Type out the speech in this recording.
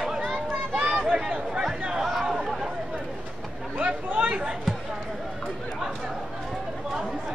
Work, boys!